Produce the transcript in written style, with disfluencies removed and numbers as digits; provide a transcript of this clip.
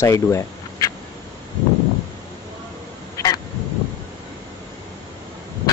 Sideway.